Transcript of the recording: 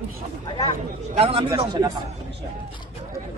Jangan ambil dong, please.